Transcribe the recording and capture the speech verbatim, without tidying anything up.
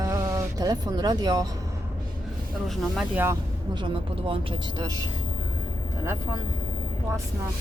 Telefon, radio, różne media. Możemy podłączyć też telefon własny.